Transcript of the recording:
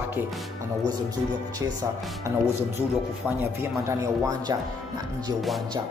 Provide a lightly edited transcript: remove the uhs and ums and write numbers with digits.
Wake, ana uwezo mzuri wa kucheza, ana uwezo mzuri wa kufanya vyema ndani ya uwanja na nje ya uwanja.